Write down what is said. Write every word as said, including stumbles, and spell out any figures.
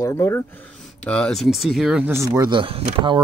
Motor. Uh, as you can see here, this is where the, the power